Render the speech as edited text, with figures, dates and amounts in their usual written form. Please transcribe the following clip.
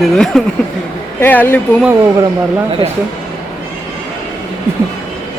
ಏ, ಅಲ್ಲಿ ಪೂಮಾಗ ಹೋಗ್ಬರಂಬಾರಲ್ಲ ಫಸ್ಟು.